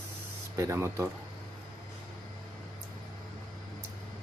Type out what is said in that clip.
Sepeda motor.